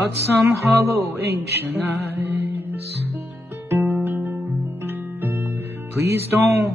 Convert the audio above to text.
Some hollow ancient eyes. Please don't.